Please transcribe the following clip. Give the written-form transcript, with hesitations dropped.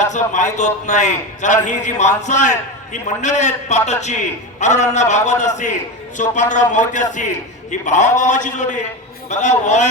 माहित होत नाही, कारण ही जी माणसं आहेत, ही मंडळी आहेत पाटसची, अरुणांना भागवत असतील, सोपानराव मोहिते असतील, ही भावाभावाची जोडी आहे. बघा वय.